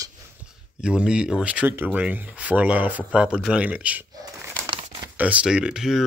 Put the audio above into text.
You will need a restrictor ring for allow for proper drainage. As stated here.